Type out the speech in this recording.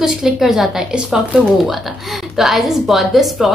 कुछ क्लिक कर जाता है। इस फ्रॉक पे वो हुआ था, तो I just bought this frock.